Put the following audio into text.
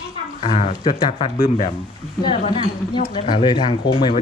จวดจัดฟัดบึ้มแบบ เจอบ่น่ะยกเลย เลยทางโค้งไม่